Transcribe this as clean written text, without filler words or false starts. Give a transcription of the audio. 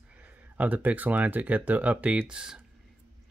of the Pixel 9 to get the updates.